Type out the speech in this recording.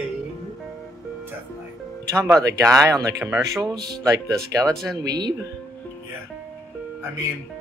Death Knight. You talking about the guy on the commercials? Like the skeleton weeb? Yeah. I mean,